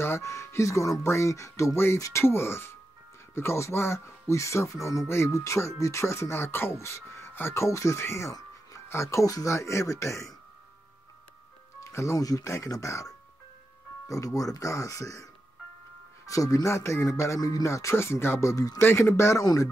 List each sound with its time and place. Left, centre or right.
0.0 s speech: left
11.8 s speech: left
16.3 s speech: left
17.4 s speech: left
17.6 s speech: left
18.5 s speech: left
18.8 s speech: left
19.4 s speech: left